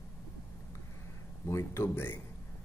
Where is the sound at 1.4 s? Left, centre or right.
Left.